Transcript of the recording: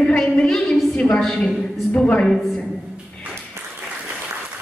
Хай мрії всі ваші збуваються.